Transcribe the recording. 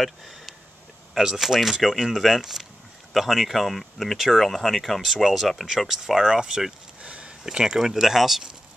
As the flames go in the vent, the honeycomb, the material in the honeycomb swells up and chokes the fire off, so it can't go into the house.